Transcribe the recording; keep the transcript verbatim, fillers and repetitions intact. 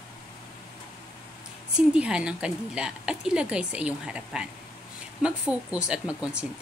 Sindihan ang kandila at ilagay sa iyong harapan. Mag-focus at mag-concentrate.